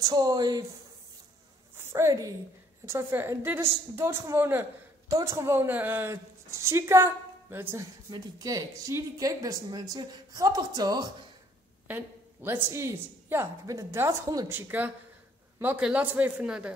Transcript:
Toy Freddy. En dit is doodgewone Chica met die cake. Zie je die cake, beste mensen? Grappig toch? En let's eat. Ja, ik heb inderdaad 100, Chica. Maar oké, laten we even naar de